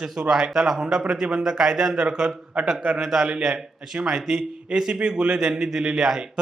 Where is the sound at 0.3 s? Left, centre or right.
Right.